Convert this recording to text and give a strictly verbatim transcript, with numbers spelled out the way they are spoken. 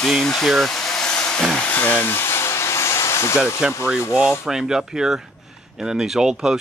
Beams here, and we've got a temporary wall framed up here, and then these old posts.